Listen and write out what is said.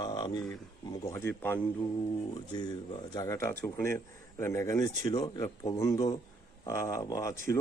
আমি গুয়াহাটির পাণ্ডু যে জায়গাটা আছে ওখানে একটা ম্যাগাজিন ছিল, একটা প্রবন্ধ ছিল।